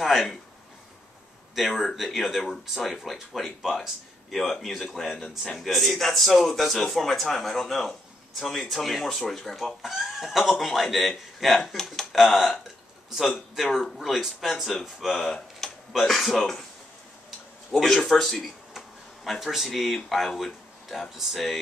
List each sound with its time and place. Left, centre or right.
0.0 s a man's voice: centre
1.5 s a man's voice: centre
9.8 s a man's voice: centre
13.6 s a man's voice: centre
17.7 s a man's voice: centre
18.4 s a sound: centre
19.4 s a man's voice: centre